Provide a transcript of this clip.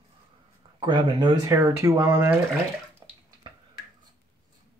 Grab a nose hair or two while I'm at it, right?